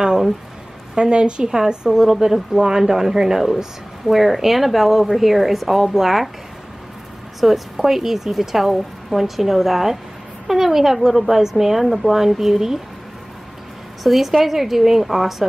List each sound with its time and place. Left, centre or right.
0.9 s a woman's voice: right; by 6.3 s centre
7.3 s speech: centre
14.0 s speech: centre